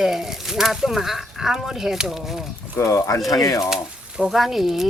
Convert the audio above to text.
놔두면 아무리 해도 그 안 상해요. 보관이.